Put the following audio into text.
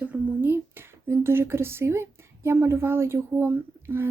В Румунії. Він дуже красивий. Я малювала його.